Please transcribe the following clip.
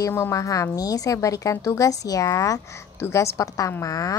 Memahami, saya berikan tugas ya. Tugas pertama,